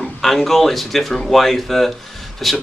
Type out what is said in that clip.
Angle, it's a different way for